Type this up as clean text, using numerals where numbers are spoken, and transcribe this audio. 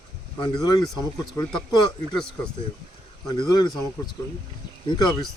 ఆ నిధులన్నీ సమకూర్చుకొని తక్కువ ఇంట్రెస్ట్కి వస్తాయి. ఆ నిధులన్నీ సమకూర్చుకొని ఇంకా.